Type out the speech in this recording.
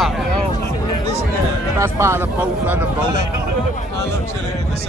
Best part of the boat, London boat. I love chilling in the